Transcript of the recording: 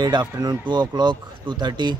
Afternoon 2 o'clock, 2:30.